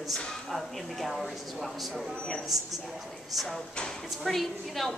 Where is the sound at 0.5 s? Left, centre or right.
Centre.